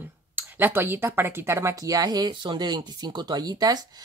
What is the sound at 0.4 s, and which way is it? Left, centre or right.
Speech, right.